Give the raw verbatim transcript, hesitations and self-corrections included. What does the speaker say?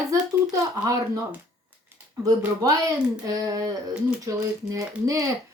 Тут гарно вибриває, е, ну, чоловік не, не.